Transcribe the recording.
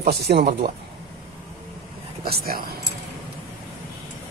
Posisi nomor 2. Kita setel.